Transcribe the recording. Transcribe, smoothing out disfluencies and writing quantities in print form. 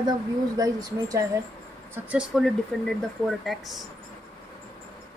The views guys, इसमें चाहे successfully defended the 4 attacks.